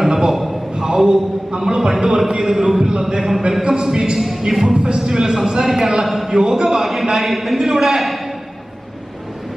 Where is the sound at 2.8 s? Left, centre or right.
Right.